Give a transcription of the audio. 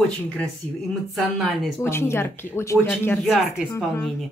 Очень красиво, эмоциональное исполнение. Очень яркий, очень яркое исполнение.